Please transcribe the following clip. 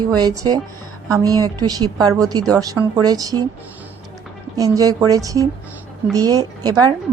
হয়েছে। আমিও একটু শিব পার্বতী দর্শন করেছি, এনজয় করেছি। দিয়ে এবার।